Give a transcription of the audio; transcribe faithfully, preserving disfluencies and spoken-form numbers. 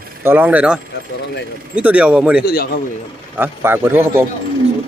ต่อรองได้เนาะ ครับต่อรองได้ครับ มีตัวเดียวบ่มื้อนี้ ตัวเดียวครับมือครับ อ่ะฝากเบอร์โทรครับผม ศูนย์